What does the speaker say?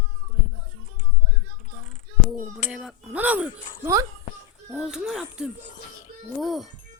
Buraya bakayım. Burada. Oo, buraya bak. Anan avradı. Lan. Altıma yaptım. Oo.